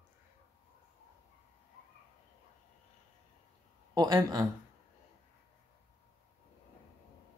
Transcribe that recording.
OM1.